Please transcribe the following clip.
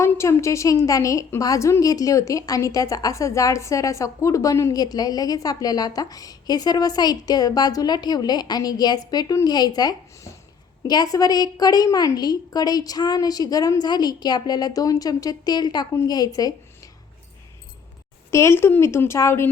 2 चमचे शेंगदाणे भाजून घेतले होते आणि त्याचा असा जाडसर असा कूट बनवून घेतला आहे. लगेच आपल्याला आता हे सर्व साहित्य बाजूला ठेवलं आहे आणि गॅस पेटून घ्यायचा आहे. गॅसवर एक कढई मांडली. कढई छान अशी गरम झाली की आपल्याला 2 चमचे तेल टाकून घ्यायचं आहे. तेल तुम्ही तुमच्या आवडीने.